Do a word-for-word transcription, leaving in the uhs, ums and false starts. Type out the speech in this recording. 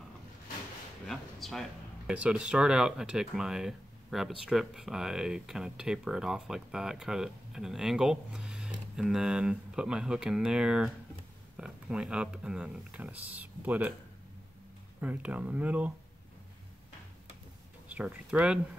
Yeah, let's tie it. Okay, so to start out, I take my rabbit strip, I kind of taper it off like that, cut it at an angle, and then put my hook in there, that point up, and then kind of split it right down the middle. Start your thread.